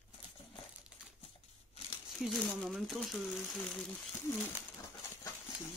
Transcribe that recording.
Excusez-moi, mais en même temps, je vérifie, mais c'est